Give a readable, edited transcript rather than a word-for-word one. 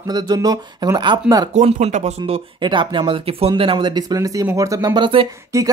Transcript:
আপনাদের জন্য। এখন আপনার কোন ফোনটা পছন্দ এটা আপনি আমাদেরকে ফোন দেন, আমাদের ডিসপ্লে নিচে imo WhatsApp number আছে। কি।